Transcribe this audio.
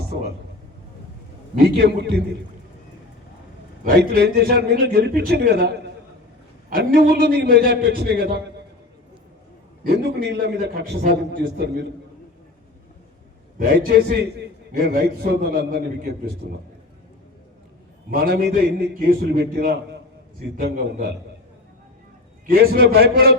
వాస్తవాలు. మీకేం పుట్టింది? రైతులు ఏం చేశారు? మీరు గెలిపించింది కదా, అన్ని ఊళ్ళు నీకు మెజార్టీ వచ్చినాయి కదా, ఎందుకు నీళ్ళ మీద కక్ష సాధింపు చేస్తారు మీరు? దయచేసి నేను రైతు సోదరులందరినీ విజ్ఞప్తి చేస్తున్నా, మన మీద ఎన్ని కేసులు పెట్టినా సిద్ధంగా ఉండాలి. కేసులు భయపడద్దు.